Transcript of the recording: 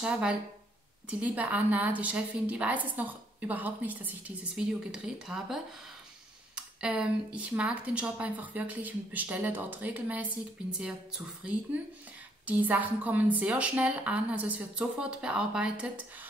Weil die liebe Anna, die Chefin, die weiß es noch überhaupt nicht, dass ich dieses Video gedreht habe. Ich mag den Shop einfach wirklich und bestelle dort regelmäßig, bin sehr zufrieden. Die Sachen kommen sehr schnell an, also es wird sofort bearbeitet.